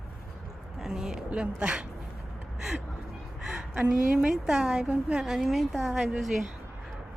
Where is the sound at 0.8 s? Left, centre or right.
Centre.